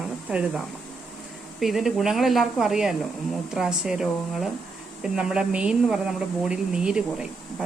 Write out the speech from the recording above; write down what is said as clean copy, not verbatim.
തഴുതാമ. അപ്പോൾ ഇതിൻ്റെ ഗുണങ്ങളെല്ലാവർക്കും അറിയാമല്ലോ. മൂത്രാശയ രോഗങ്ങൾ, പിന്നെ നമ്മുടെ മെയിൻ എന്ന് പറഞ്ഞാൽ നമ്മുടെ ബോഡിയിൽ നീര് കുറയും. അപ്പം